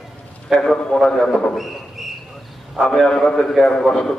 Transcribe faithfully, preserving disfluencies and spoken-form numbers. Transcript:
এখন মোনাজাত হবে। আমি আপনাদেরকে আর কষ্ট।